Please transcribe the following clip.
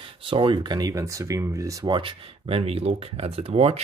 So you can even swim with this watch. When we look at the watch,